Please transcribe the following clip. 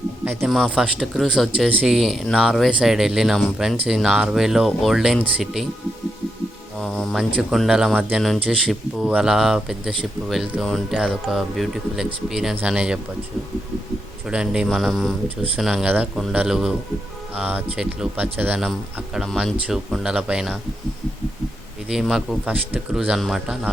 అయితే మా first cruise వచ్చేసి నార్వే సైడ్ వెళ్ళినాం ఫ్రెండ్స్. ఈ నార్వేలో ఓల్డెన్ సిటీ, మంచు కొండల మధ్య నుంచి షిప్పు అలా పెద్ద షిప్ వెళ్తూ ఉంటే అదొక బ్యూటిఫుల్ ఎక్స్పీరియన్స్ అనే చెప్పొచ్చు. చూడండి, మనం చూస్తున్నాం కదా కొండలు, ఆ చెట్లు, పచ్చదనం, అక్కడ మంచు కొండల పైన. ఇది మాకు ఫస్ట్ క్రూజ్ అనమాట.